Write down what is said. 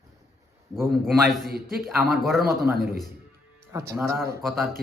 ঘুমাইছি, ঠিক আমার ঘরের মতন আমি রয়েছি। আচ্ছা। ওনার আর কথা।